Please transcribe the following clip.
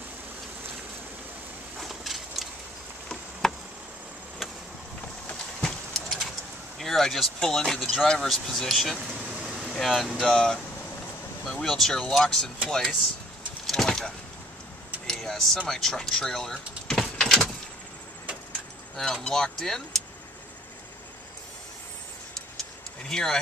Here I just pull into the driver's position and my wheelchair locks in place, kind of like a semi-truck trailer. Then I'm locked in, and here I